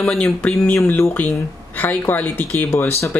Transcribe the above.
Naman yung premium looking high quality cables na.